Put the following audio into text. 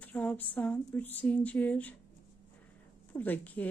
Trabzan, 3 zincir. Buradaki